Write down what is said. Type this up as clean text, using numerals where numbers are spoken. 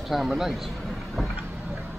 Time of night.